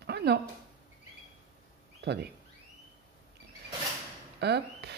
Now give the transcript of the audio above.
Ah non. Attendez. Hop.